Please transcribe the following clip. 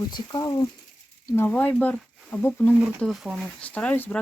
Цікаво, на Viber або по номеру телефону. Стараюсь брати.